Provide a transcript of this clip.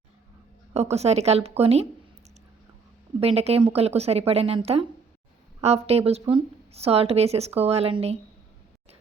ఒక్కసారి కలుపుకొని బెండకాయ ముక్కలకు సరిపడినంత half table spoon salt వేసేసుకోవాలండి.